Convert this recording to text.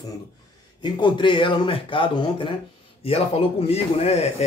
Fundo. Encontrei ela no mercado ontem, né? E ela falou comigo, né?